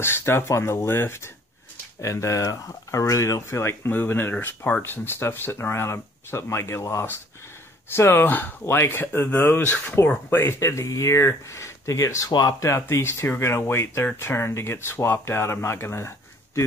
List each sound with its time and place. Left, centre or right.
0.0 s speech: left
3.9 s speech: left
7.9 s speech: left
10.3 s speech: left
12.8 s speech: left